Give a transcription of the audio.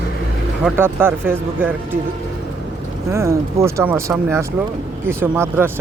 হঠাৎ তার ফেসবুকে একটি পোস্ট আমার সামনে আসলো, কিছু মাদ্রাসা।